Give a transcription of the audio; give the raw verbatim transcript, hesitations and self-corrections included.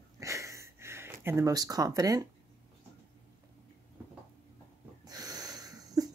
And the most confident.